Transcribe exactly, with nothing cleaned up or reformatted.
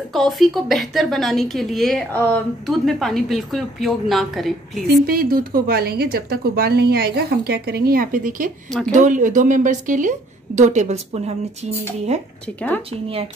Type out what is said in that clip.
Coffee को बेहतर बनाने के लिए दूध में पानी बिल्कुल उपयोग ना करें प्लीज। सिम पे ही दूध को उबालेंगे, जब तक उबाल नहीं आएगा हम क्या करेंगे, यहाँ पे देखिए okay. दो दो मेंबर्स के लिए दो टेबलस्पून हमने चीनी ली है, ठीक है, तो चीनी ऐड।